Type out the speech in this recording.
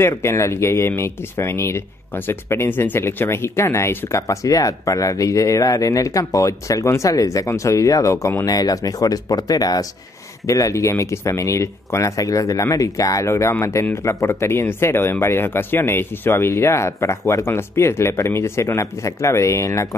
Cerca en la Liga MX femenil. Con su experiencia en selección mexicana y su capacidad para liderar en el campo, Itzel González se ha consolidado como una de las mejores porteras de la Liga MX femenil. Con las Águilas del América ha logrado mantener la portería en cero en varias ocasiones y su habilidad para jugar con los pies le permite ser una pieza clave en la